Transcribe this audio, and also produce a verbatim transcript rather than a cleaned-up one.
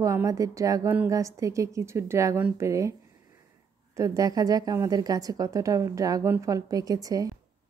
আমাদের ড্রাগন গাছ থেকে কিছু ড্রাগন পেড়ে। তো দেখা যাক আমাদের গাছে কতটা ড্রাগন ফল পেকেছে।